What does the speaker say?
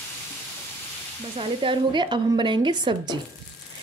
मसाले तैयार हो गए। अब हम बनाएंगे सब्जी।